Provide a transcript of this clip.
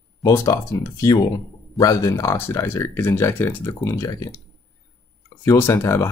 Most often, the fuel, rather than the oxidizer, is injected into the cooling jacket. Fuels tend to have a